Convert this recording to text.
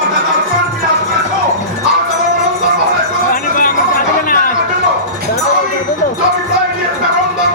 দাদার প্রাণ বিনাশ করেছো। আজ আমার অন্তর মহলে প্রবেশ করেছো আমার জন্য। আমি প্রায় নিয়ে তোমাকে অন্তর।